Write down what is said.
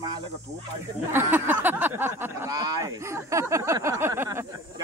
มาแล้วก็ถูไปถูมา อันตราย